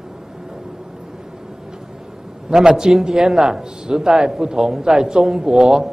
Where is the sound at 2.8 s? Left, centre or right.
Centre.